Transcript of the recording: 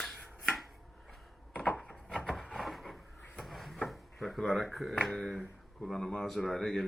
Takılarak kullanıma hazır hale geliyor.